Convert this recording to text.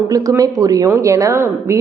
உங்களுக்குமே புரியும். ஏன்னா.